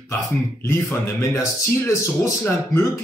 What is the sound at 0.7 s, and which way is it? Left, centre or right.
Speech, left.